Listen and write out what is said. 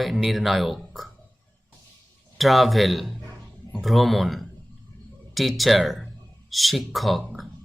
নির্ণায়ক। ট্রাভেল, ভ্রমণ। টিচার, শিক্ষক।